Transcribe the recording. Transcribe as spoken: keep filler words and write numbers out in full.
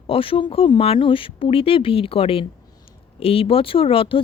অসংখ্য মানুষ পুরীতে ভিড় করেন। এই বছর রথ।